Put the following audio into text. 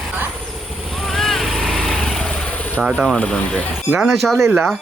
Start ಮಾಡದಂತೆ. ಗಾನ ಶಾಲೆ ಇಲ್ಲ.